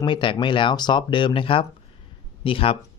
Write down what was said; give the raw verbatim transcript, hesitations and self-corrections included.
ไม่แตกไม่แล้ว soft เดิมนะครับ นี่ครับ